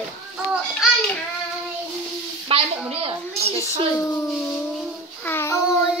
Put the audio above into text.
Bai mŭk mơ̆n anai.